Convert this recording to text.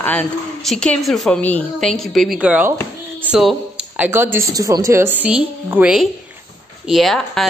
And she came through for me. Thank you, baby girl. So I got this two from Toyosi, gray. Yeah.